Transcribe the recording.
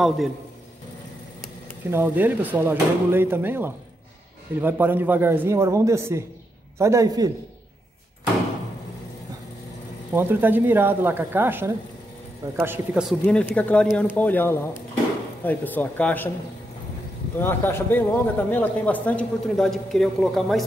Dele. Final dele, pessoal, lá, já regulei também, lá. Ele vai parando devagarzinho, agora vamos descer. Sai daí, filho. O Antônio tá admirado lá com a caixa, né? A caixa que fica subindo, ele fica clareando para olhar lá, ó. Aí, pessoal, a caixa, né? Então é uma caixa bem longa também, ela tem bastante oportunidade de querer colocar mais